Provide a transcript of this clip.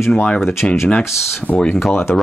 In y over the change in x, or you can call that the